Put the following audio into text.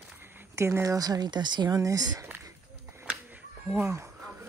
Tiene dos habitaciones. Wow.